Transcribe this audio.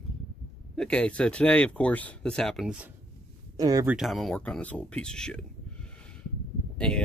Okay, so today, of course, this happens every time I work on this old piece of shit.